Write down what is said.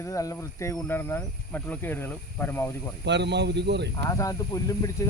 ഇത് നല്ല വൃത്തിയായി കൊണ്ടുനടന്നാൽ മറ്റുള്ള കേടുകൾ പരമാവധി കുറയും. പരമാവധി കുറയും. ആ സ്ഥാനത്ത് പുല്ലും പിടിച്ച്.